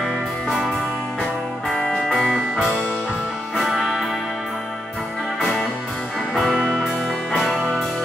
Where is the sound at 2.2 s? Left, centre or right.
Centre.